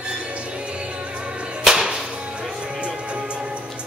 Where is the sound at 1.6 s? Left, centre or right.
Centre.